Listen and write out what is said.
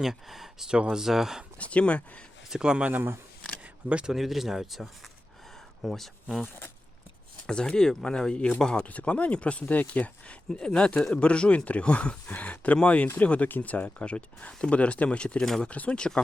З цього, з цими цикламенами. Бачите, вони відрізняються. Ось. Взагалі, в мене їх багато цикламенів, просто деякі, знаєте, бережу інтригу. Тримаю інтригу до кінця, як кажуть. Тут буде рости мої 4 нових красунчика.